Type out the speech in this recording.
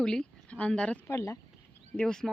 ठेवली, अंधारच पडला दिवस.